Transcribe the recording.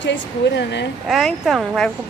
É escura, né? É, então.